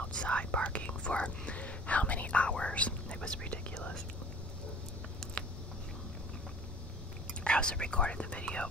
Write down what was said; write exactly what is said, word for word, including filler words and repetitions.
Outside barking for how many hours? It was ridiculous. I also recorded the video.